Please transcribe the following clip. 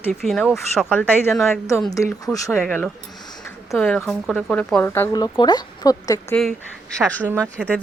Tiffin, ও সকালটাই যেন একদম দিল খুশ হয়ে গেল। তো এরকম করে করে পরোটাগুলো করে প্রত্যেককেই শাশুড়ি মা খেতে।